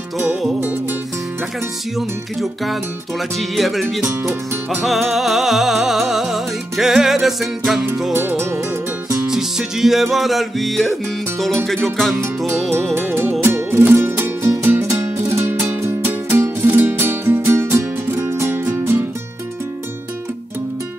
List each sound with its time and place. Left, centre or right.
0.2 s music: centre
2.0 s music: centre
4.1 s music: right
4.8 s music: centre
8.1 s music: right
9.3 s music: centre
12.9 s music: right